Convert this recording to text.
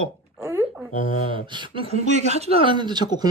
응? 어, 공부 얘기 하지도 않았는데 자꾸.